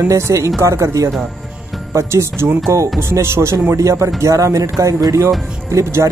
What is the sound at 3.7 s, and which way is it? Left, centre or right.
Speech, right.